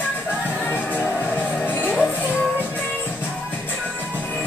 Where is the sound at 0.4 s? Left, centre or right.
Left.